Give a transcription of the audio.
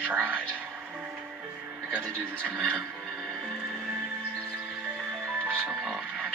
Fried. I gotta do this on my own. So long.